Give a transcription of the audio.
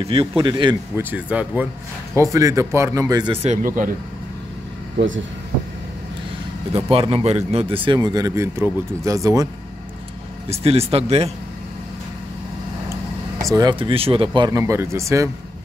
If you put it in, which is that one, hopefully the part number is the same. Look at it. Because if the part number is not the same, we're going to be in trouble too. That's the one. It's still stuck there. So we have to be sure the part number is the same.